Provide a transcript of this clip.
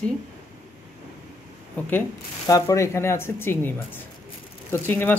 ওকে, তারপরে এখানে আছে চিংড়ি মাছ। তো চিংড়ি মাছ।